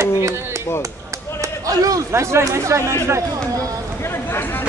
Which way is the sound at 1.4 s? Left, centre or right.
Right.